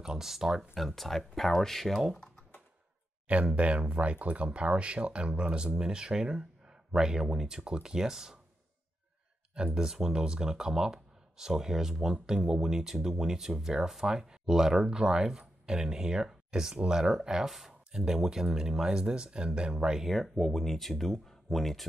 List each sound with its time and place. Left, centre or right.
0.0 s speech: centre
0.7 s speech: centre
2.1 s typing: centre
3.3 s speech: right; by 8.4 s centre
9.8 s speech: centre
17.5 s speech: centre; by 20.0 s right
20.0 s speech: centre